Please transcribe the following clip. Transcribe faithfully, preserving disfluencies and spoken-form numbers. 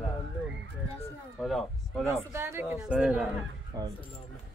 خدا خدا. سلام. سلام.